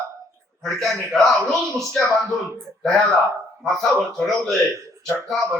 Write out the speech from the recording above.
फडक्याने गळा आवळून, मुसक्या बांधून दह्याला फासावर चढवलंय. चक्कावर.